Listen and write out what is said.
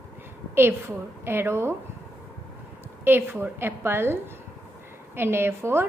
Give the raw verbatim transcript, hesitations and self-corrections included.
A for arrow, A for apple and A for.